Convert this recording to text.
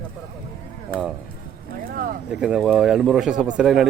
ಹಾಂ, ಯಾಕೆಂದರೆ 2-3 ವರ್ಷ ಸ್ವಲ್ಪ ಸರಿಯಾಗಿ ನಡಿ.